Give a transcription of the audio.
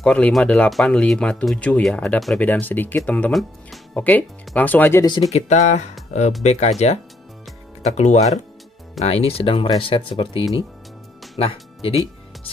Core 5857 ya. Ada perbedaan sedikit teman-teman. Oke, langsung aja di sini kita back aja. Kita keluar. Nah, ini sedang mereset seperti ini. Nah, jadi